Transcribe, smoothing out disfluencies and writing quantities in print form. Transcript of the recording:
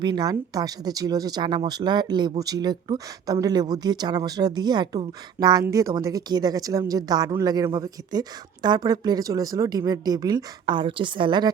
নান, তার সাথে ছিল হচ্ছে চানা মশলা, লেবু ছিল একটু। তো আমি একটু লেবু দিয়ে চানা মশলা দিয়ে আর একটু নান দিয়ে তোমাদেরকে খেয়ে দেখাচ্ছিলাম যে দারুণ লাগে এরমভাবে খেতে। তারপরে প্লেটে চলে এসেছিলো ডিমের ডেবিল আর হচ্ছে স্যালাড। আর।